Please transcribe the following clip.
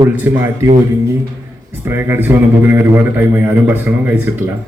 കുളിച്ച് മാറ്റി ഒരുങ്ങി സ്പ്രേ ഒക്കെ അടിച്ച് വന്നപ്പോൾ ഒരുപാട് ടൈമായി, ആരും ഭക്ഷണവും കഴിച്ചിട്ടില്ല.